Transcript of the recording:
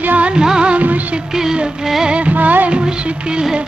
जाना मुश्किल है, हाय मुश्किल।